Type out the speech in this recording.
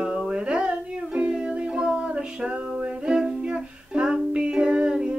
It and you really want to show it. If you're happy and you